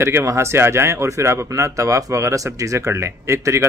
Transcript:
करके वहाँ से आ जाएँ और फिर आप अपना तवाफ़ वगैरह सब चीज़ें कर लें। एक तरीका।